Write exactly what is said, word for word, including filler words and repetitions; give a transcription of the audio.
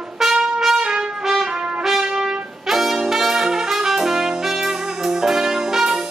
(no speech)